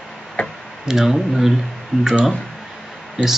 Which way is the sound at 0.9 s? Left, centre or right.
Centre.